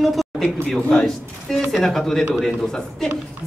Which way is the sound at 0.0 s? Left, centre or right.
Centre.